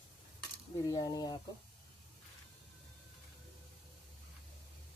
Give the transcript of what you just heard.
బిర్యానీ ఆకు.